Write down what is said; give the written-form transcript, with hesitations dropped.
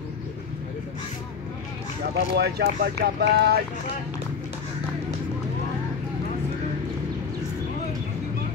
शाबाश बॉय, शाबाश शाबाश।